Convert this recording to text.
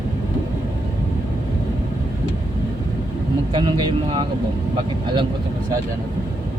Magtanong kayo mga kabong, bakit alam ko itong kalsada na to?